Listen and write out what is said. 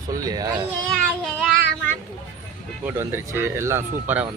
சொல்லியா? ரிப்போர்ட் வந்துருச்சு, எல்லாம் சூப்பராக வந்து.